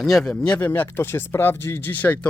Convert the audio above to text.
Nie wiem, jak to się sprawdzi. Dzisiaj to